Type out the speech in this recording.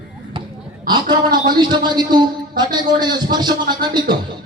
ಆಕ್ರಮಣ ಬಲಿಷ್ಠವಾಗಿತ್ತು, ತಡೆಗೋಡೆಯ ಸ್ಪರ್ಶವನ್ನ ಕಂಡಿತ್ತು.